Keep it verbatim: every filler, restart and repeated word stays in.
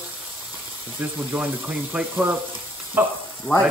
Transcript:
If this will join the Clean Plate Club. Up. Like.